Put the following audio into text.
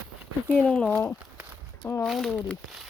พี่ๆน้องๆน้องๆดูดิ